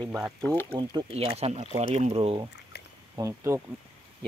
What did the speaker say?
Batu untuk hiasan akuarium bro. Untuk.